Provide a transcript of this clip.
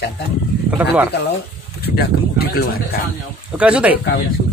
Jantan. Tetap keluar. Kalau sudah gemuk dikeluarkan. Oh, kawin suntik? Kawin suntik.